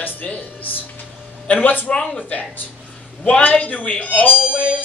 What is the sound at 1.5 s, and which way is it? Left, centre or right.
Speech, left.